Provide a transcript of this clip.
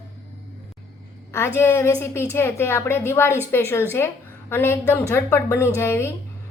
આ જે રેસીપી છે તે આપણે દિવાળી સ્પેશિયલ છે અને એકદમ ઝટપટ બની જાય એવી.